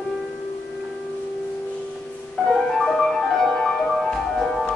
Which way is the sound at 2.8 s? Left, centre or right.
Centre.